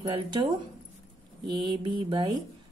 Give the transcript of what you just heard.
Equal to AB by